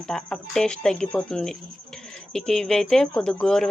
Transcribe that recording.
అప్పుడు టేస్ట్ తగ్గిపోతుంది. ఇక ఇవైతే కొద్దిగా.